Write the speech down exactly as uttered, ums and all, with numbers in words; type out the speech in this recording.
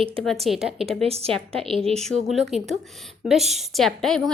দেখতে পাচ্ছি এটা এটা বেশ চ্যাপটা, এর রেশিওগুলো কিন্তু বেশ চ্যাপটা এবং।